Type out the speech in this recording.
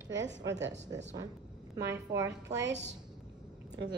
This or this? This one. My fourth place.